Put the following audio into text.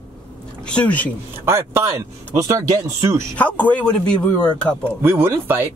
Sushi. All right, fine. We'll start getting sushi. How great would it be if we were a couple? We wouldn't fight.